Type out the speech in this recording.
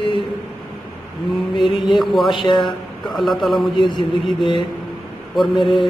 मेरी ये ख्वाहिश है कि अल्लाह ताला मुझे ज़िंदगी दे और मेरे।